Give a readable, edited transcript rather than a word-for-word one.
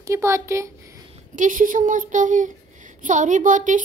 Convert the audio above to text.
की बातें कैसी समझता है, सारी बातें।